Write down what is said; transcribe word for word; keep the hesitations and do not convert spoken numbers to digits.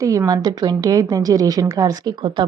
ఈ month twenty eighth నుంచి ration కార్డ్స్కి కొత్త.